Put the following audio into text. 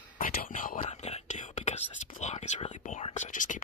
I don't know what I'm gonna do because this vlog is really boring, so I just keep.